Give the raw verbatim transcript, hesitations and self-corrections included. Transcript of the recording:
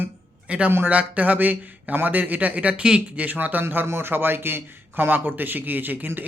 এটা মনে রাখতে হবে আমাদের, এটা এটা ঠিক যে সনাতন ধর্ম সবাইকে ক্ষমা করতে শিখিয়েছে, কিন্তু।